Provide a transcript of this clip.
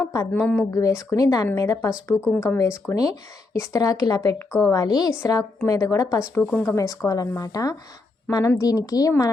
పద్మం ముగ్గు వేసుకుని దాని మీద పసుపు కుంకుమ వేసుకుని ఇస్తరాకు ఇలా పెట్టుకోవాలి. ఇస్తరాకు మీద కూడా పసుపు కుంకుమ వేసుకోవాలన్నమాట. మనం దీనికి మన.